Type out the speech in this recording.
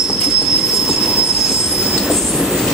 (no speech)